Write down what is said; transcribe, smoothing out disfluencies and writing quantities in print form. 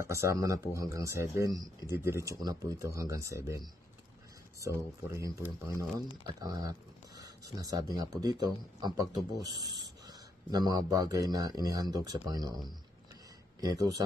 Kasama na po hanggang 7. Ididiretso ko na po ito hanggang 7. So, purihin po yung Panginoon. At ang sinasabi nga po dito, ang pagtubos ng mga bagay na inihandog sa Panginoon. Inutusan